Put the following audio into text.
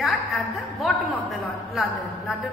At the bottom of the ladder. Ladder.